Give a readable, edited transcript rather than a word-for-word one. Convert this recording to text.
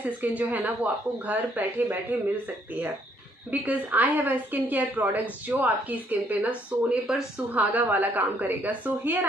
Skin जो है ना वो आपको घर बैठे बैठे मिल सकती है, because I have a skin care products जो आपकी स्किन पे ना सोने पर सुहागा वाला काम करेगा। So here.